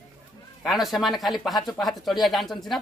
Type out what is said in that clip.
କାରଣ ସେମାନେ ଖାଲି ପାହାଚ ପାହାଚ ଚଢ଼ିବା ଜାଣିଛନ୍ତି ସିନା।